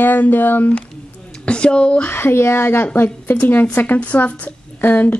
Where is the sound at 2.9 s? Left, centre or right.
Left.